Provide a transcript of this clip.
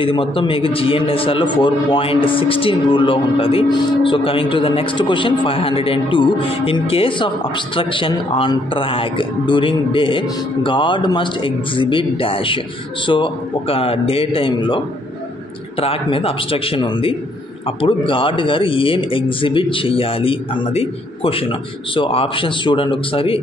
ఇది మొత్తం మీకు GNSRలో 4.16 రూల్లో ఉంటుంది. So coming to the next question 502, in case of obstruction on track during day guard must exhibit dash. So ఒక day టైంలో track మీద అబ్స్ట్రక్షన్ ఉంది, అప్పుడు గార్డ్ గారు ఏం ఎగ్జిబిట్ చేయాలి అన్నది question. So options చూడండి ఒకసారి.